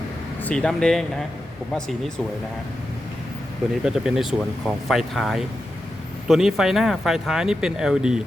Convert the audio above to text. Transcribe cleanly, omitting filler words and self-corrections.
สีดำแดงนะฮะผมว่าสีนี้สวยนะฮะ ตัวนี้ก็จะเป็นในส่วนของไฟท้าย ตัวนี้ไฟหน้าไฟท้ายนี่เป็น LED.